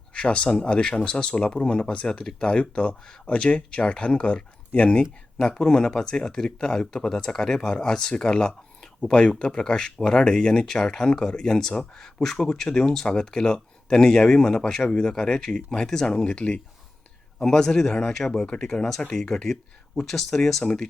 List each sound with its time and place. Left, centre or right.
0.1 s speech: left